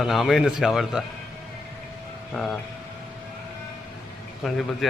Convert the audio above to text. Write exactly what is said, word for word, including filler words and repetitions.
નામે નથી આવડતા. હા, ઘણી બધી.